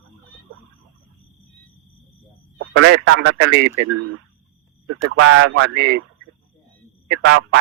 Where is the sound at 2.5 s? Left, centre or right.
Right.